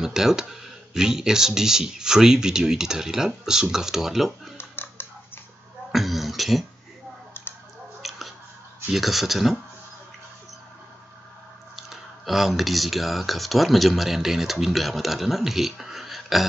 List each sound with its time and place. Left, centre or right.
0.0 s speech: centre
4.6 s typing: left
5.9 s beatboxing: centre
7.3 s a sound: left
8.0 s a sound: centre
8.9 s speech: centre
11.7 s speech: centre